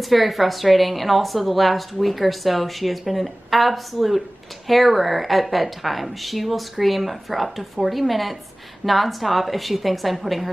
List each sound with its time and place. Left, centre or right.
0.0 s a woman's voice: centre